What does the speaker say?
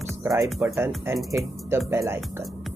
Subscribe button and hit the bell icon.